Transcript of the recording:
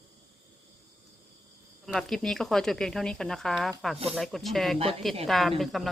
สำหรับคลิปนี้ก็ขอจบเพียงเท่านี้ก่อนนะคะ ฝากกดไลค์ กดแชร์ กดติดตามเป็นกำลัง